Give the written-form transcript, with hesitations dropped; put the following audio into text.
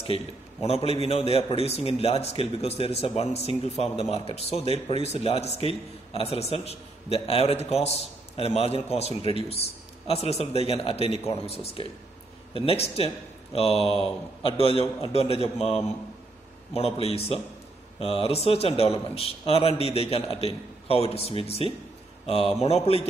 Scale. Monopoly, we know they are producing in large scale because there is a one single firm in the market. So they produce a large scale. As a result, the average cost and the marginal cost will reduce. As a result, they can attain economies of scale. The next advantage of monopoly is research and development. R&D they can attain. How it is, we see. Monopoly.